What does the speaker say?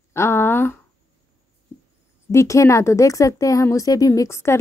दिखे ना। तो देख सकते हैं हम उसे भी मिक्स कर।